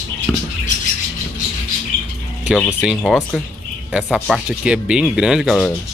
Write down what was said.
Aqui, ó, você enrosca. Essa parte aqui é bem grande, galera.